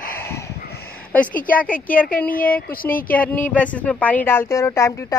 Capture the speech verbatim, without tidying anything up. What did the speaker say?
और इसकी क्या क्या केयर करनी है, कुछ नहीं करनी, बस इसमें पानी डालते रहो time to time.